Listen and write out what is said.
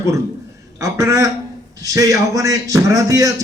করুন। আপনারা সেই আহ্বানে সাড়া দিয়ে।